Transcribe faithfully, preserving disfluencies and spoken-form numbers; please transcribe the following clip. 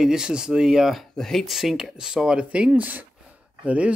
This is the, uh, the heatsink side of things. That is.